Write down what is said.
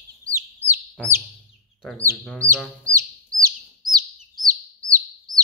O, tak wygląda.